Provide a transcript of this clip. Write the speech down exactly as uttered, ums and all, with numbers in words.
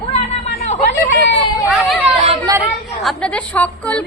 আপনার আপনাদের সকল।